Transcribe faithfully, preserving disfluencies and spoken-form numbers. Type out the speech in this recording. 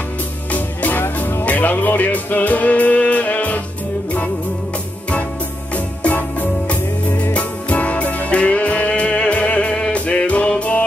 Que la gloria está en el cielo, que de lo